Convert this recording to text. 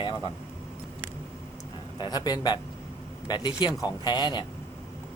มาก่อน แต่ถ้าเป็นแบตลิเธียมของแท้เนี่ย